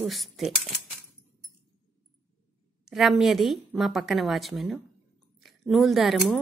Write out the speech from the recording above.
చూస్తే రమ్యది మా పక్కన వాచ్మెన్. నూలు దారము.